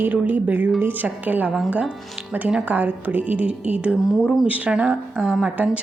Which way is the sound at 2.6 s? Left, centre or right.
Right.